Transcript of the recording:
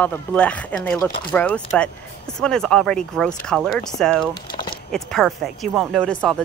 All the blech and they look gross, but this one is already gross colored, so it's perfect. You won't notice all the